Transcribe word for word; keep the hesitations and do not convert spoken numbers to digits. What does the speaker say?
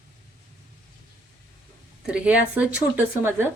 तर हे असं छोटंसं माझं.